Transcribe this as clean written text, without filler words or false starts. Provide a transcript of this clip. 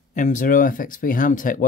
M0FXB Hamtech.